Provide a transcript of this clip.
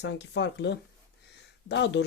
Sanki farklı. Daha doğrusu.